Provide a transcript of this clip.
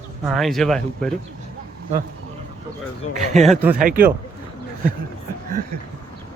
હા, અહીં જવાય ઉપર. હા, તું થાક્યો?